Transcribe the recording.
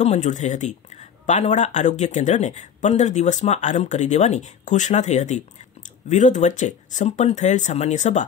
મંજૂર થઈ હતી. પાનવાડા આરોગ્ય કેન્દ્રને 15 દિવસમાં આરંભ કરી દેવાની ઘોષણા થઈ હતી. વિરોધ વચ્ચે સંપન્ન થયેલ સામાન્ય સભા.